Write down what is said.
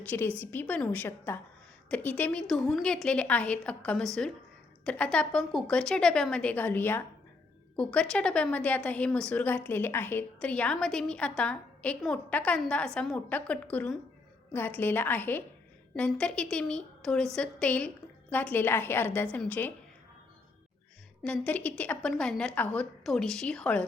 ची रेसिपी बनवू शकता. तर इथे मी धुवून घेतलेले आहेत अक्का मसूर. तर आता आपण कुकरच्या डब्यामध्ये घालूया. कुकरच्या डब्यामध्ये आता हे मसूर घातलेले आहेत. तर यामध्ये मी आता एक मोठा कांदा असा मोठा कट करून घातलेला आहे. नंतर इथे मी थोडंसं तेल घातलेलं आहे अर्धा चमचे. नंतर इथे आपण घालणार आहोत थोडीशी हळद.